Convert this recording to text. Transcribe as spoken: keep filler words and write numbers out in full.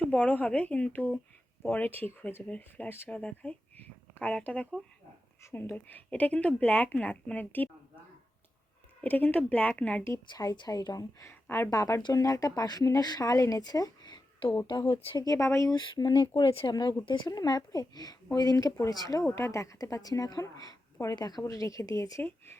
একটু বড় হবে কিন্তু পরে ঠিক হয়ে যাবে। ফ্ল্যাশ ছাড়া দেখাই, কালারটা দেখো সুন্দর। এটা কিন্তু ব্ল্যাক না, মানে ডিপ, এটা কিন্তু ব্ল্যাক না, ডিপ ছাই ছাই রং। আর বাবার জন্য একটা পাশমিনার শাল এনেছে, তো ওটা হচ্ছে গিয়ে বাবা ইউজ মানে করেছে, আমরা ঘুরতে গেছিলাম না মায়াপুরে, ওই দিনকে পরেছিল। ওটা দেখাতে পাচ্ছি না এখন, পরে দেখাবো, রেখে দিয়েছি।